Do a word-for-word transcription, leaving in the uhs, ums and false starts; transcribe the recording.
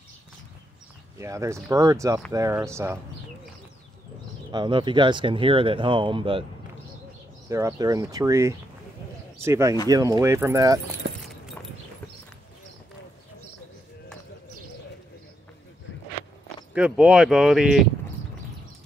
Yeah, there's birds up there, so I don't know if you guys can hear it at home, but they're up there in the tree. See if I can get them away from that. Good boy, Bodie.